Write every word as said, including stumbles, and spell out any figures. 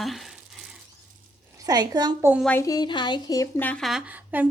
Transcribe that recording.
ใส่เครื่องปรุงไว้ที่ท้ายคลิปนะคะ